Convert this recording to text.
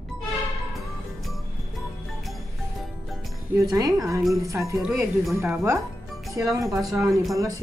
यो चाहिँ हामीले साथीहरू 1-2 घन्टा अब सेलाउनु पर्छ अनि बल्ल।